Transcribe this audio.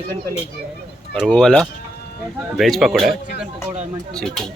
Chicken कलेजी है. और वो वाला वेज पकोड़ा है? Chicken pakora, Manchurian. चिकन.